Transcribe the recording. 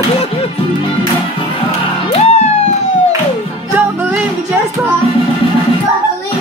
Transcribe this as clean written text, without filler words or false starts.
Don't believe me, just watch.